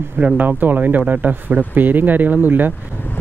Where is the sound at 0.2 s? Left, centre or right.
Right.